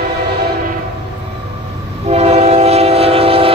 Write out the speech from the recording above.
(no speech)